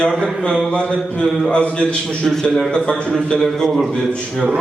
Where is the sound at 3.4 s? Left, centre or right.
Centre.